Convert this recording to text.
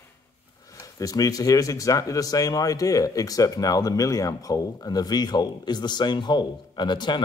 This meter here is exactly the same idea, except now the milliamp hole and the V hole is the same hole, and the 10